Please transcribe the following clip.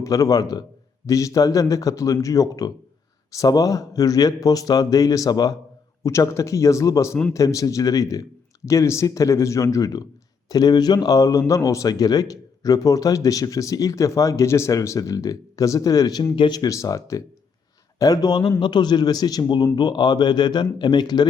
Grupları vardı. Dijitalden de katılımcı yoktu. Sabah, Hürriyet, Posta, Daily Sabah uçaktaki yazılı basının temsilcileriydi. Gerisi televizyoncuydu. Televizyon ağırlığından olsa gerek, röportaj deşifresi ilk defa gece servis edildi. Gazeteler için geç bir saatti. Erdoğan'ın NATO zirvesi için bulunduğu ABD'den emeklilere